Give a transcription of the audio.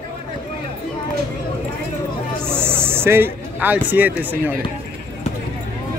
6 al 7, señores.